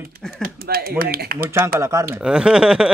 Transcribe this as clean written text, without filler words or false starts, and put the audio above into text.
Muy, muy chanca la carne.